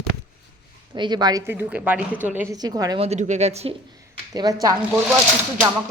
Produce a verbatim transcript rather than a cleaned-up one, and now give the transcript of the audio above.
তো এই যে বাড়িতে ঢুকে বাড়িতে চলে এসেছি, ঘরের মধ্যে ঢুকে গেছি। তো এবার চান করবো আর কিছু জামা।